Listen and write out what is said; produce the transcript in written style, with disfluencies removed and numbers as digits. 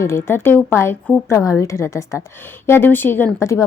केले तर ते उपाय खूप प्रभावी ठरत असतात. या दिवशी गणपती.